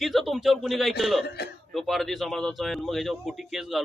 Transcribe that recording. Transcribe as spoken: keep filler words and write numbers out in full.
चुकीचं तुमच्यावर कुणी काही केलं, तो पारधी समाजाचा आहे, मग ह्याच्यावर खोटी केस घालू.